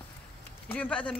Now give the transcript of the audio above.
You're doing better than me.